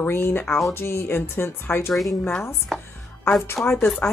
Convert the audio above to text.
Marine Algae Intense Hydrating Mask. I've tried this. I